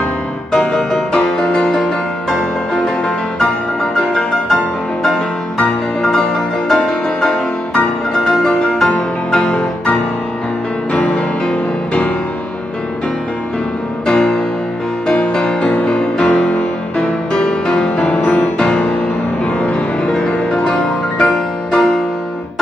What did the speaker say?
(no speech)